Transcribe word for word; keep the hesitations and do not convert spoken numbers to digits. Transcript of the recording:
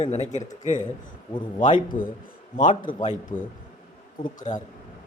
நினைக்கிறதுக்கு ஒரு வாய்ப்பு, மாற்று வாய்ப்பு கொடுக்குறார்.